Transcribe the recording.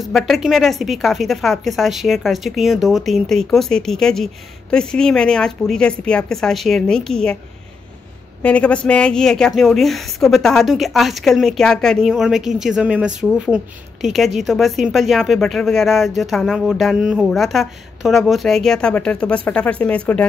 Butter की मैं recipe काफ़ी दफ़ा आपके साथ शेयर कर चुकी हूँ 2-3 तरीक़ों से, ठीक है जी। तो इसलिए मैंने आज पूरी रेसिपी आपके साथ शेयर नहीं की है। मैंने कहा बस मैं ये है कि अपने ऑडियंस को बता दूं कि आजकल मैं क्या कर रही हूँ और मैं किन चीज़ों में मसरूफ़ हूँ, ठीक है जी। तो बस सिंपल यहाँ पे बटर वगैरह जो था ना वो डन हो रहा था, थोड़ा बहुत रह गया था बटर, तो बस फटाफट से मैं इसको डन।